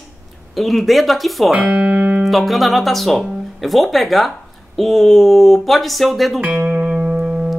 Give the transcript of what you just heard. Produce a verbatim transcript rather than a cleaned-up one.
Um dedo aqui fora, tocando a nota sol. Eu vou pegar o... pode ser o dedo.